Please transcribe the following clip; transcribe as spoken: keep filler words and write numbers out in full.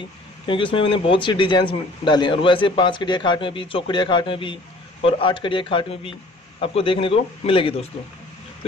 क्योंकि उसमें मैंने बहुत सी डिजाइन्स डाली हैं। और वैसे पाँच कड़िया खाट में भी, चौकड़िया खाट में भी और आठ कड़िया खाट में भी आपको देखने को मिलेगी दोस्तों। तो।